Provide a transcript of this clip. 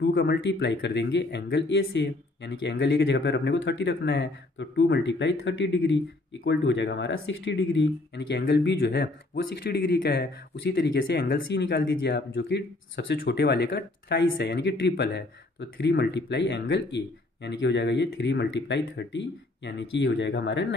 2 का मल्टीप्लाई कर देंगे एंगल ए से, यानी कि एंगल ए की जगह पर अपने को 30 रखना है, तो 2 multiply 30 degree equal to हो जाएगा हमारा 60 डिग्री, यानी कि एंगल बी जो है वो 60 डिग्री का है। उसी तरीके से एंगल सी निकाल दीजिए आप, जो कि सबसे छोटे वाले का थ्राइस है, यानी कि ट्रिपल है, तो 3 multiply angle A, यानी कि हो जाएगा ये 3 मल्टीप्लाई 30, यानी कि ये हो जाएगा हमारा।